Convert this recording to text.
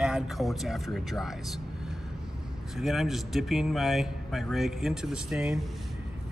Add coats after it dries. So again, I'm just dipping my rag into the stain.